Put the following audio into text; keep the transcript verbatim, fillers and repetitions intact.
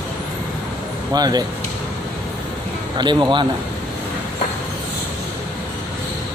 Mana, Dek? Adek mau kemana?